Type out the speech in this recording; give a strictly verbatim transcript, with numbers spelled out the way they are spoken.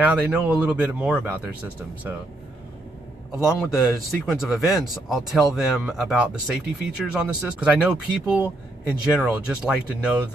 Now they know a little bit more about their system. So along with the sequence of events, I'll tell them about the safety features on the system, because I know people in general just like to know.